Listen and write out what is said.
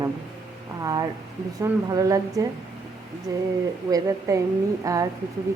আর ভীষণ ভালো লাগছে যে ওয়েদারটা এমনি, আর খিচুড়ি।